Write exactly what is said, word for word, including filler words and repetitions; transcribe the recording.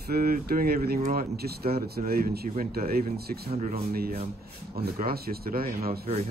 For doing everything right and just started some even. She went uh, even six hundred on the um, on the grass yesterday, and I was very happy.